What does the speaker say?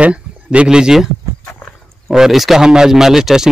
है, देख लीजिए। और इसका हम आज माइलेज टेस्टिंग।